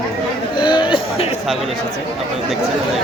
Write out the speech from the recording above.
ছাগল এসেছে, আপনারা দেখছেন।